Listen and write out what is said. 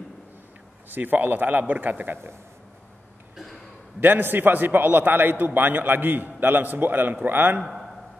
Sifat Allah Ta'ala berkata-kata. Dan sifat-sifat Allah Ta'ala itu banyak lagi dalam sebut dalam Quran.